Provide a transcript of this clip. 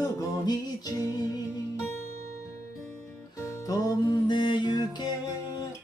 15日飛んでゆけ。